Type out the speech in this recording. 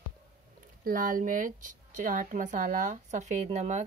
लाल मिर्च, चाट मसाला, सफ़ेद नमक।